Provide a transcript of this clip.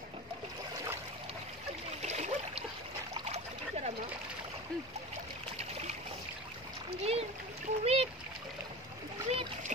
Hindi, puwit. Puwit.